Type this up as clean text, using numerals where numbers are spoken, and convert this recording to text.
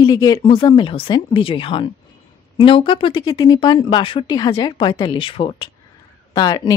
লীগের মোজাম্মেল হোসেন বিজয়ী হন। নৌকা প্রতীকে তিনি পান ৬২,০৪৫ ভোট। তার।